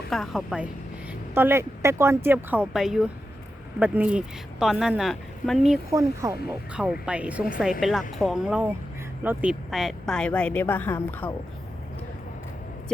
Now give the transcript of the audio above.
กล้าเข้าไป ตอนแรกแต่ก่อนเจี๊ยบเข้าไปอยู่ บัดนี้ตอนนั้นน่ะ มันมีคนเข้าไปสงสัยไปลักของเรา เราติดป้ายไว้เด้ว่าห้ามเข้า